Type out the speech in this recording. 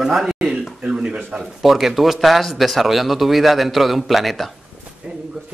Y el universal. Porque tú estás desarrollando tu vida dentro de un planeta.